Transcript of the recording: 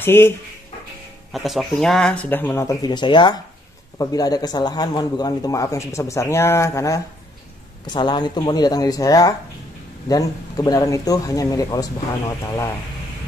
Kasih atas waktunya sudah menonton video saya. Apabila ada kesalahan mohon bukan minta maaf yang sebesar-besarnya, karena kesalahan itu murni datang dari saya dan kebenaran itu hanya milik Allah Subhanahu wa taala.